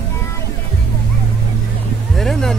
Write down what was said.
Ere nani.